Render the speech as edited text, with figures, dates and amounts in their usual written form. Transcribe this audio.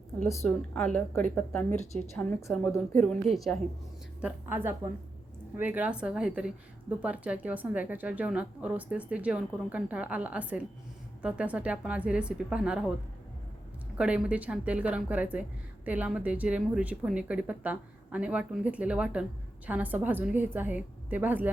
लसूण, आलं, कढीपत्ता, मिरची छान मिक्सरमधून फिरवून घ्यायची आहे. तर आज आपण वेगळं असं काहीतरी दुपारच्या किंवा संध्याकाळच्या जेवणात रोज तेच ते जेवण करून कंटाळा आला असेल तर त्यासाठी आपण आज ही रेसिपी पाहणार आहोत. कढईमध्ये छान तेल गरम करायचं आहे. तेलामध्ये जिरे, मोहरीची फोडणी, कढीपत्ता आणि वाटून घेतलेलं वाटण छान असं भाजून घ्यायचं आहे. ते भाजल्या.